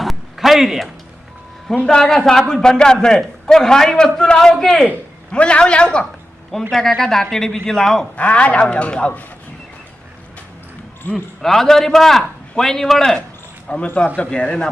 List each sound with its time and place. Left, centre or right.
0.0 s a sound: centre
1.7 s a man's voice: centre
5.3 s a man's voice: centre
6.5 s a man's voice: centre
8.1 s a man's voice: left
11.1 s a man's voice: centre
13.7 s a man's voice: centre